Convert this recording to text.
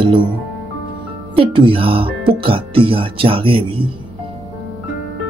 လို့နှစ်တွေဟာပုတ်ကာတီကာကြာခဲ့ပြီ။